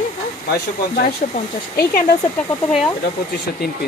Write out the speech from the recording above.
2250। 2250। এই ক্যান্ডেল সেটটা কত ভাইয়া? এটা 2500, 3 পিস।